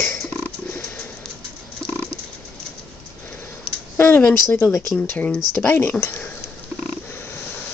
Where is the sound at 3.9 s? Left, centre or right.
Left.